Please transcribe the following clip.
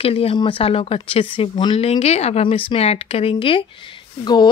के लिए हम मसालों को अच्छे से भून लेंगे। अब हम इसमें ऐड करेंगे।